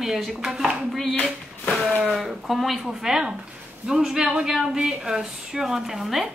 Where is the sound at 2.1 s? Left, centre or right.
Centre.